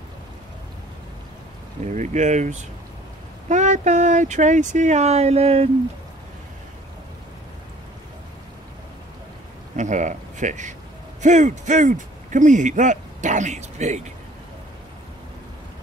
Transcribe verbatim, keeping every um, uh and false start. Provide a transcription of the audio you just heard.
Here it goes. Bye-bye, Tracy Island. Look at that. Fish. Food, food! Can we eat that? Damn, it's big.